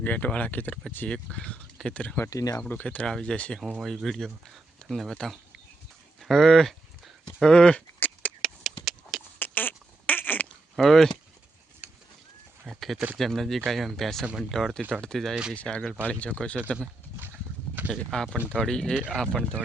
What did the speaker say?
ગેટવાળા ખેતર પછી એક ખેતર હટીને આપણું ખેતર આવી જશે. હું એ વિડીયો તમને બતાવું. હે હે હે, આ ખેતર જેમ નજીક આવ્યું એમ ભેંસો પણ દોડતી દોડતી જાય રહી છે. આગળ ભાળી શકો છો તમે. એ આ પણ દોડી, એ આ પણ દોડી.